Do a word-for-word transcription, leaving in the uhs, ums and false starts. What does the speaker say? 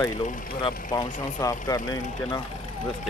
भाई लोग ज़रा पाँव शाँव साफ कर लें इनके ना। रस्ते।